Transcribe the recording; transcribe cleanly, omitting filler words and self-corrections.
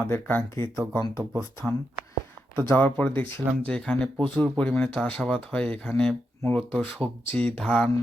আমাদের কাঙ্ক্ষিত গন্তব্যস্থান। তো যাওয়ার পরে দেখছিলাম যে এখানে প্রচুর পরিমাণে চাষাবাদ হয়। এখানে মূলত সবজি, ধান।